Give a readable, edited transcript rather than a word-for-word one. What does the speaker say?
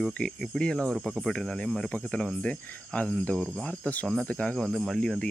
Okay, இப்படியெல்லாம் ஒரு பக்கம் போயிட்டு இருந்தாலே மறுபக்கத்தில் வந்து அந்த ஒரு வார்த்தை சொன்னதுக்காக வந்து மல்லி வந்து.